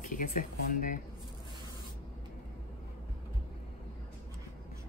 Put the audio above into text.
Aquí que se esconde.